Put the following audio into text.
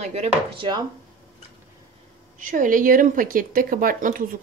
Göre bakacağım. Şöyle yarım pakette kabartma tozu.